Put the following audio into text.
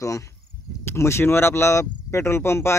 मशीनवर आपला petrol pump.